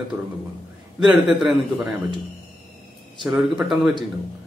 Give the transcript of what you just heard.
തുടർന്ന് പോകുന്നു. ഇതിലടുത്ത് എത്രയെന്ന് നിങ്ങൾക്ക് പറയാൻ പറ്റും? ചിലവർക്ക് പെട്ടെന്ന് പറ്റിയിട്ടുണ്ടാവും.